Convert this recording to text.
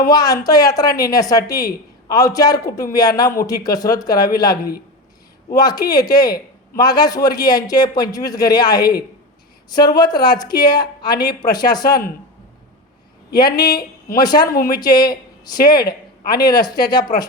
तेव्हा अंत्ययात्रा नेण्यासाठी आवचार कुटुंबियांना मोठी कसरत करावी लागली. वाकी येथे मागासवर्गीयांचे 25 घरे आहेत. सर्वच राजकीय आणि प्रशासन यांनी स्मशानभूमीचे शेड आणि रस्त्याच्या प्रश्न.